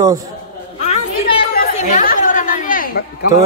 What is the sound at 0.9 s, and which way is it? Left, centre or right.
Chatter, centre.